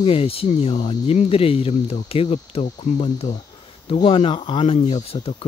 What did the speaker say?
신이여, 님들의 이름도 계급도 군번도 누구 하나 아는 이 없어도 그